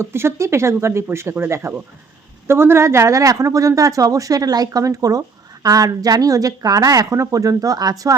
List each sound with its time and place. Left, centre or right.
0.0 s speech: right